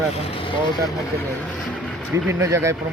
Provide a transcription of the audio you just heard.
এখন পরোটার মধ্যে নেই, বিভিন্ন জায়গায়।